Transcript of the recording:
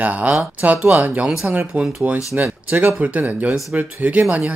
자, 또한 영상을 본 도원씨는 제가 볼 때는 연습을 되게 많이